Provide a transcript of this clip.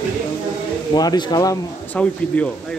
Mo hadis kalam sawi video.